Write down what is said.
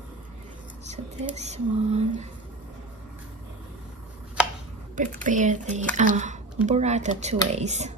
So this one, prepare the burrata two ways.